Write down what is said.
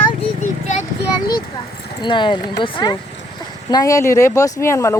नाही आली, बसलो. नाही आली रे, बस. मी मला.